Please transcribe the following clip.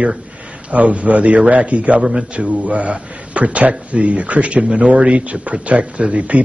Of the Iraqi government to protect the Christian minority, to protect the people.